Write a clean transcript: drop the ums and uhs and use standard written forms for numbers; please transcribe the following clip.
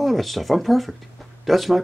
All that stuff. I'm perfect. That's my